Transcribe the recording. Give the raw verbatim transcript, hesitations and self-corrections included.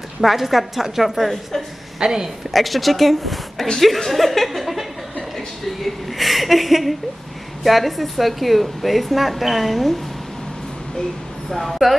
But I just got to talk jump first. I didn't. Extra chicken. Extra chicken. Y'all, this is so cute, but it's not done. So.